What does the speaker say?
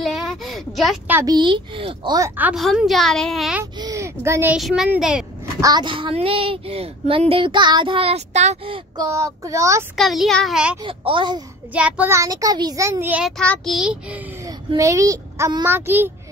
हैं जस्ट अभी और अब हम जा रहे हैं गणेश मंदिर। आधा हमने मंदिर का आधा रास्ता क्रॉस कर लिया है और जयपुर आने का रीज़न ये था कि मेरी अम्मा की।